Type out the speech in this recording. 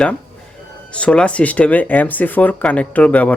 Solar সিস্টেমে MC4 connector ব্যবহার।